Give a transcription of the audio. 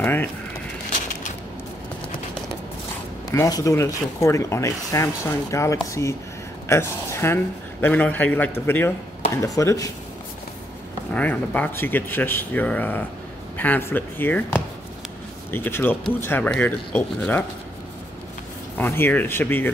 Alright. I'm also doing this recording on a Samsung Galaxy S10. Let me know how you like the video and the footage. Alright, on the box you get just your pamphlet here. You get your little pull tab right here to open it up. On here it should be your